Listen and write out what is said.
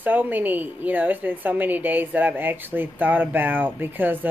So many, you know, it's been so many days that I've actually thought about because